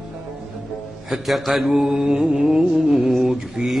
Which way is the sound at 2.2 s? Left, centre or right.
Right.